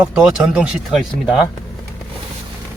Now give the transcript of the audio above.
또 전동 시트가 있습니다.